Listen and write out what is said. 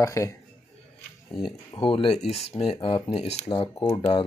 है, ये होल है, इसमें आपने इस लॉक को डाल।